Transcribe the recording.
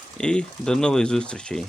І до нових зустрічей.